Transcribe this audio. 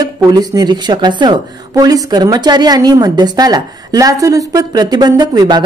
Police निरीक्षकासह police कर्मचारी आणि मध्यस्थाला लाचलुचपत प्रतिबंधक विभागाने.